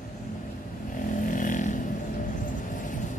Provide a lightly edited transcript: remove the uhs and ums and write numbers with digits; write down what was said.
(no speech)